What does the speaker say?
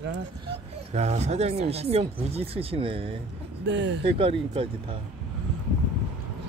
야, 사장님 신경 무지 쓰시네. 네. 색깔인까지 다.